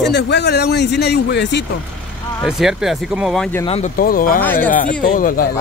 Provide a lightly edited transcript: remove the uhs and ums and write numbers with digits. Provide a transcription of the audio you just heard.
De juego le dan una insignia y un jueguecito. Es cierto, y así como van llenando todo, va, Ajá, y así, todo.